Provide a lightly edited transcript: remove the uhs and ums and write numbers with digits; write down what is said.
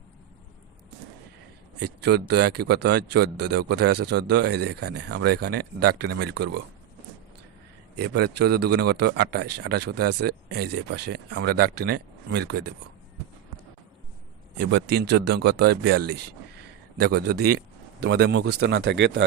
এই 14 একে কত হয়? 14। দেখো কোথায় আছে 14, এই যে এখানে। আমরা এখানে দাগ টেনে মিল করব। এরপরে 14 দুগুণে কত? 28। 28 কোথায় আছে? এই যে পাশে, আমরা দাগ টেনে মিল করে দেব। এবার 3 14 কত হয়? 42। দেখো যদি তোমাদের মুখস্থ না থাকে।